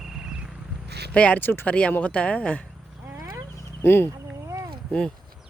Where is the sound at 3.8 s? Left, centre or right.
Left.